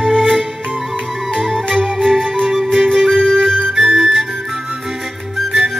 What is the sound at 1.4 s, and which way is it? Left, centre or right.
Music, centre.